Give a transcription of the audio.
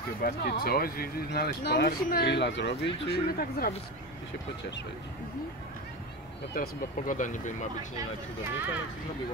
Kiełbaski, coś i znaleźć park, grilla zrobić Musimy tak zrobić. I się pocieszyć. No teraz chyba pogoda niby ma być nie najcudowniejsza, ale się zrobi.